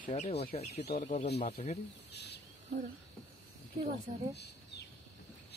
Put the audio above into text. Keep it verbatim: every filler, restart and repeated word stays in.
अरे होसिया चितुवाले गर्दन मार्छ फेरि। हो र, के गर्छ अरे?